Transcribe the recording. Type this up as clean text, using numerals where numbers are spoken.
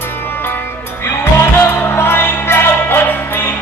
You wanna find out what's